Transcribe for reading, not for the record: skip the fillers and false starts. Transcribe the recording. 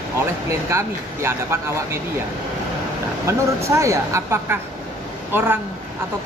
Oleh klien kami di hadapan awak media. Nah, menurut saya, apakah orang atau